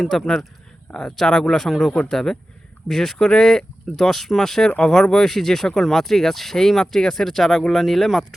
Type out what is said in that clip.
কিন্তু আপনার চারাগুলো সংগ্রহ করতে হবে। বিশেষ করে 10 মাসের ওভার বয়সী যে সকল মাতৃগাছ, সেই মাতৃগাছের চারাগুলো নিলে মাত্র।